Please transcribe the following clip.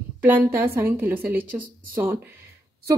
plantas, saben que los helechos son